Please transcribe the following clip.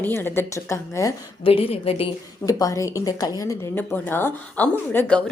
அழுதுட்டு இருக்காங்க. விடு ரேவதி, இங்க பாரு, இந்த கல்யாணம் நின்று போனா அம்மாவோட கௌரவ.